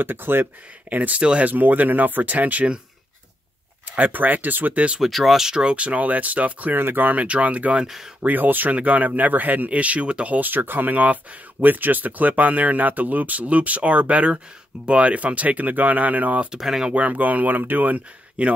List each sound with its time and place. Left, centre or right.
0.0 s speech: right
0.8 s speech: right
3.9 s speech: right
5.0 s speech: centre
5.5 s speech: right
6.7 s speech: right
7.0 s speech: right
7.8 s speech: centre
8.2 s speech: right
8.7 s speech: right
10.4 s speech: right
16.5 s speech: centre
16.9 s speech: right